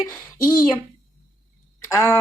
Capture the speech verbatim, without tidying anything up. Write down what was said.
І.